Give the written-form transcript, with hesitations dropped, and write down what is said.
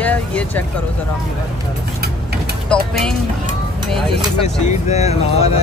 ये चेक करो ज़रा, टॉपिंग में ये सब सीड्स हैं, अनार है।